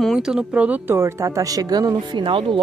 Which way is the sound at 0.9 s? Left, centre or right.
Right.